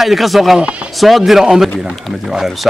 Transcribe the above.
Idinka soo qaado soo dira oo. نبينا محمد وعلى آله.